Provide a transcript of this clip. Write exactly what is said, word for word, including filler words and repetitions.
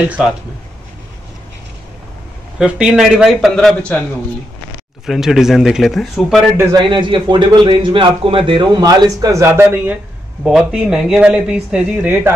साथ में fifteen ninety five, पंद्रह पचानवे ओनली। तो फ्रेंड्स ये डिज़ाइन देख लेते हैं। Super hit design है जी, अफोर्डेबल रेंज में आपको मैं दे रहा हूँ। माल इसका ज्यादा नहीं है, बहुत ही महंगे वाले पीस थे जी। रेट।